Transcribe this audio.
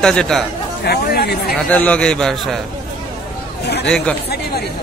যেটা হাটের লগেই বাসা।